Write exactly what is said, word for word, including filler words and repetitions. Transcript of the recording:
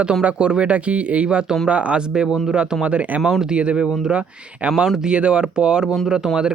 তোমরা করবে এটা কি, এইবার তোমরা আসবে বন্ধুরা, তোমাদের অ্যামাউন্ট দিয়ে দেবে বন্ধুরা। অ্যামাউন্ট দিয়ে দেওয়ার পর বন্ধুরা তোমাদের।